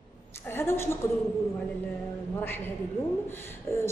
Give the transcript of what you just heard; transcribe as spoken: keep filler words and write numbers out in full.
هذا واش نقدروا نقولوا على المراحل هذه اليوم.